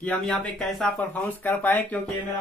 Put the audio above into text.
कि हम यहाँ पे कैसा परफॉर्मेंस कर पाए, क्योंकि ये मेरा।